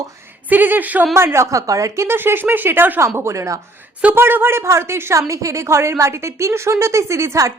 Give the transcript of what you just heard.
সিরিজের সম্মান রক্ষা করার, কিন্তু শেষমেশ সেটাও সম্ভব হলো না। সুপার ওভারে ভারতের সামনে হেরে ঘরের মাটিতে 3-0-তে সিরিজ হারতে।